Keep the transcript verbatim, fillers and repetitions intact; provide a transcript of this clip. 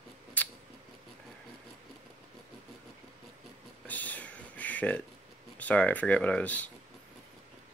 Shit. Sorry, I forget what I was...